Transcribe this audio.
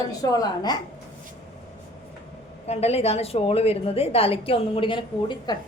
ഷോളാണ്, കണ്ടല്ലോ. ഇതാണ് ഷോള് വരുന്നത്. ഇത് അലക്കി ഒന്നും കൂടി ഇങ്ങനെ കൂടി.